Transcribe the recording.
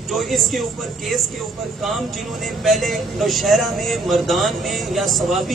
जो इसके ऊपर केस के ऊपर काम जिन्होंने पहले नौशहरा में, मर्दान में या सवाबी।